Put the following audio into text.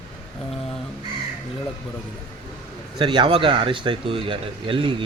ಹೇಳಕ್ಕೆ ಬರೋದಿಲ್ಲ. ಸರ್, ಯಾವಾಗ ಅರೆಸ್ಟ್ ಆಯಿತು? ಎಲ್ಲಿ?